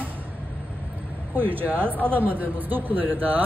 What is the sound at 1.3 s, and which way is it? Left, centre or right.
A man's voice, right.